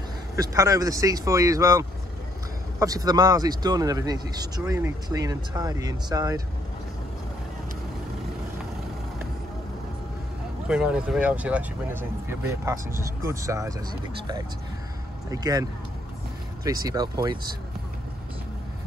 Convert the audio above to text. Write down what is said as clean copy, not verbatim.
Just pan over the seats for you as well. Obviously for the miles it's done and everything, it's extremely clean and tidy inside. Coming round into the rear, obviously electric windows and your rear passengers, good size as you'd expect. Again, 3 seatbelt points.